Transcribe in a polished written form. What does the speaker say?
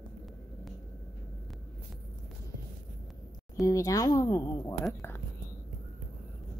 Maybe that one won't work.